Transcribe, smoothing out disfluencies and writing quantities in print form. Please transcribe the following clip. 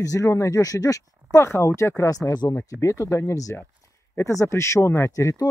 В зеленое идешь, идешь, пах, а у тебя красная зона, тебе туда нельзя. Это запрещенная территория.